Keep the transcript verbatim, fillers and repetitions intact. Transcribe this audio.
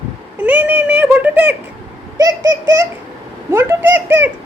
নে নে নে বল্টু, take take take take Boltu, take take.